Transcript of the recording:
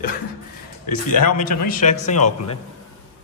Realmente eu não enxergo sem óculos, né?